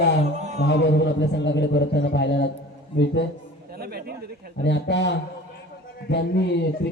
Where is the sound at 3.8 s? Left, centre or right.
Right.